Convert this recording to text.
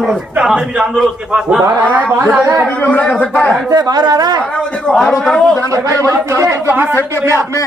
अंदर भी जान दो उसके पास। वो बाहर आ रहा है, बाहर आ रहा है, कभी भी हमला कर सकता है। से बाहर आ रहा है। चारों तरफ से ध्यान रखते हैं भाई, चारों तरफ से अपनी सेफ्टी अपने हाथ में।